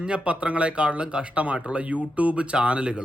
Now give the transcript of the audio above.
പത്രങ്ങളെക്കാളിലും കഷ്ടമായിട്ടുള്ള YouTube ചാനലുകൾ.